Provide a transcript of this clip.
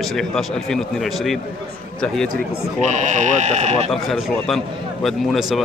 20 11 2022. تحياتي لكم اخوان واخوات داخل الوطن خارج الوطن. بهذه المناسبة.